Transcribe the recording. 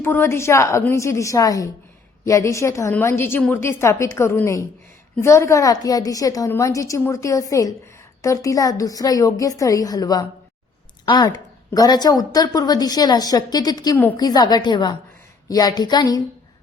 पूर्व दिशा अग्नीची दिशा आहे. या दिशेत हनुमानजीची मूर्ती स्थापित करू नये. जर घरात या दिशेत हनुमानजीची मूर्ती असेल तर तिला दुसऱ्या योग्य स्थळी हलवा. 8. घराच्या उत्तर पूर्व दिशेला शक्य तितकी मोकळी जागा ठेवा. या ठिकाणी.